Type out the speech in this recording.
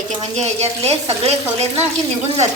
म्हणजे ह्याच्यातले सगळे खवलेत ना असे निघून जाते.